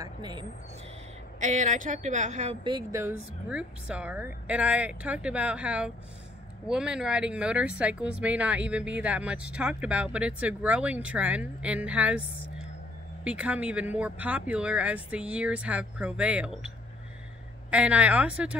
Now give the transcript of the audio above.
Name. And I talked about how big those groups are, and I talked about how women riding motorcycles may not even be that much talked about, but it's a growing trend and has become even more popular as the years have prevailed. And I also talked